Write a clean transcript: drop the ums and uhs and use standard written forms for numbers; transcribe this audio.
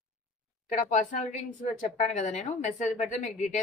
ఇక్కడ personal readings చెప్పాను కదా నేను, మెసేజ్ పెడితే మీకు డీటెయిల్స్.